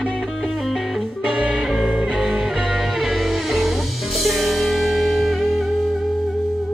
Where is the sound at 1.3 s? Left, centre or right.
Right.